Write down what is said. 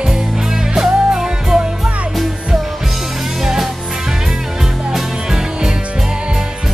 Oh boy, why you so speechless? Left me speechless.